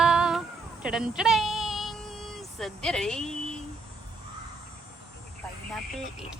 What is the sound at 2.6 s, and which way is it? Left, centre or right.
Speech, centre.